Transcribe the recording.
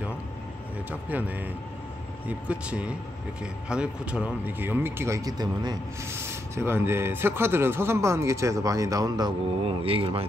짝변에 잎 끝이 이렇게 바늘코처럼 이렇게 연미끼가 있기 때문에 제가 이제 색화들은 서산반 개체에서 많이 나온다고 얘기를 많이.